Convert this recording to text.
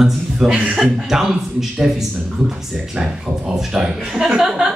Man sieht förmlich den Dampf in Steffis nun wirklich sehr kleinen Kopf aufsteigen.